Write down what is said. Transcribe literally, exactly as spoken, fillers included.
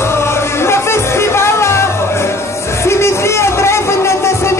На фестивала Симитлия Древната.